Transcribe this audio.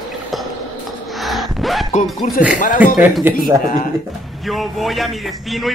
Concurso de tomar agua bendita. Yo voy a mi destino y